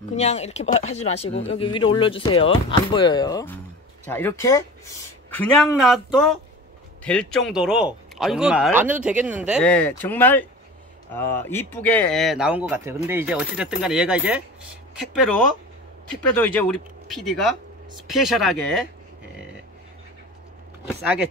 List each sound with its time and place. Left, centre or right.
0.1 s speech: centre
16.3 s speech: centre
20.8 s speech: centre